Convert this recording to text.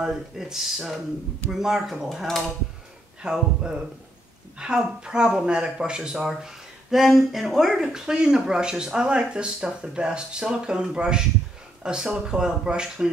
It's remarkable how problematic brushes are. Then, in order to clean the brushes, I like this stuff the best, silicone brush, a silicoil brush cleaner.